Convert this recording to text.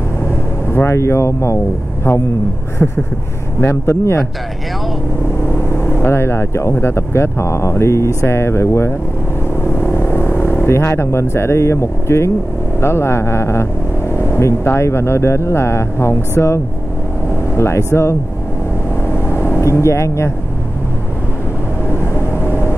Vario màu hồng nam tính nha. Ở đây là chỗ người ta tập kết họ đi xe về quê. Thì hai thằng mình sẽ đi một chuyến, đó là miền Tây và nơi đến là Hòn Sơn, Lại Sơn, Kiên Giang nha.